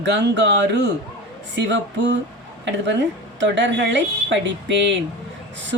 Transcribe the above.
Kangaroo சிவப்பு. அடுத்து பாருங்க, தொடர்களை படிப்பேன்.